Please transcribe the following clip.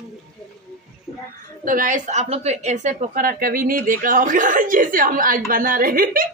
तो गाइस, आप लोग तो ऐसे पकौड़ा कभी नहीं देखा होगा जैसे हम आज बना रहे हैं।